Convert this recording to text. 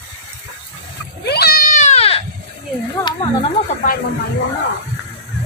Ya, lama nama sampai memayung.